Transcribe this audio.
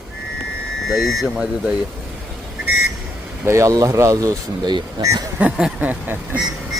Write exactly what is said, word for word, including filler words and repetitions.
Dayıcım, hadi dayı. Dayı, Allah razı olsun dayı.